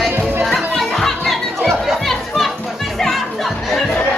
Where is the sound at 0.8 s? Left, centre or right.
Centre.